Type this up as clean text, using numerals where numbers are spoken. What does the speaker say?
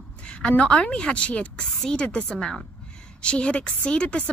And not only had she exceeded this amount, she had exceeded this